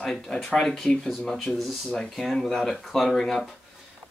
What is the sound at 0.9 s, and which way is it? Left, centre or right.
Speech, centre.